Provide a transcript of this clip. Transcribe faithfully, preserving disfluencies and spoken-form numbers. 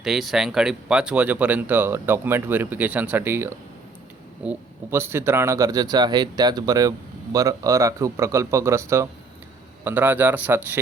ते सायंकाळी पाच वाजेपर्यंत डॉक्युमेंट व्हेरिफिकेशनसाठी उ उपस्थित राहणं गरजेचं आहे. त्याचबरोबर अराखीव प्रकल्पग्रस्त पंधरा हजार सातशे.